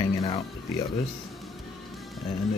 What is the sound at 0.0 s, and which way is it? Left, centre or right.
Music, centre.